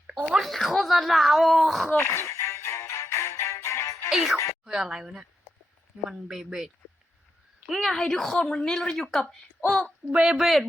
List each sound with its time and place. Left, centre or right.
0.3 s speech: centre
2.0 s music: left
4.1 s speech: centre
7.7 s speech: centre
10.1 s speech: centre